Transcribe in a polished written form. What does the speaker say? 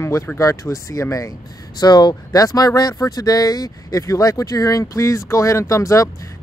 With regard to a CMA. So that's my rant for today. If you like what you're hearing, please go ahead and thumbs up.